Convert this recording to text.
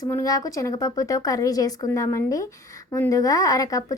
మునగాకు శనగపప్పుతో కర్రీ చేసుకుందామండి. ముందుగా అరకప్పు.